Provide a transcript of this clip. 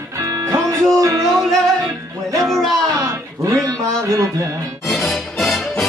Comes a rolling whenever I ring my little bell.